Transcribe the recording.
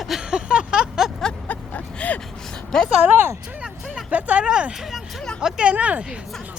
뱃살은 뱃살은 어깨는.